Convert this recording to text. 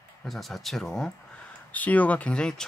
회사 자체로 CEO가 굉장히.